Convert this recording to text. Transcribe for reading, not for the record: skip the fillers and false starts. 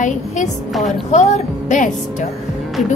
His or her best to do.